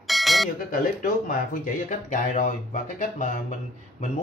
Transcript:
Giống như cái clip trước mà Phương chỉ cho cách cài rồi, và cái cách mà mình muốn.